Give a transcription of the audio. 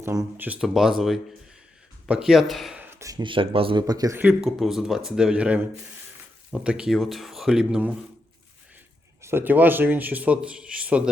Там чисто базовий пакет. Точніше, як базовий пакет, хліб купив за 29 гривень. Отакий от в хлібному. Кстати, важить він 600, 600.